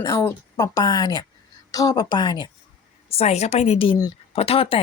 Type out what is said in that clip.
เอาประปาเนี่ย ท่อประปาเนี่ย ใส่เข้าไปในดินพอท่อแตก